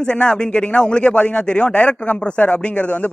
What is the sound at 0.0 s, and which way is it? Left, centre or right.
Speech, centre.